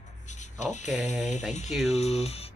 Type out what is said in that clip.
Oke, thank you.